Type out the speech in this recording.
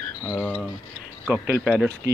Cocktail parrots की।